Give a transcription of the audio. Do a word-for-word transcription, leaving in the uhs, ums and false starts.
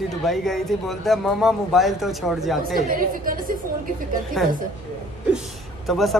Dubai गई थी, बोलता है मामा मोबाइल तो छोड़ जाते। उसको मेरी फिक्र नहीं, सिर्फ फोन की फिक्र थी बस। तो बस।